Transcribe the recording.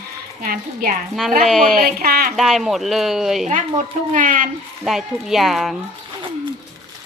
งานทุกอย่าง นั่นแหละ รับหมดเลยค่ะ ได้หมดเลย รับหมดทุกงาน ได้ทุกอย่าง